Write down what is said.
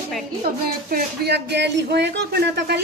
तो bag pack भी गैली होएगा, अपना तो कर।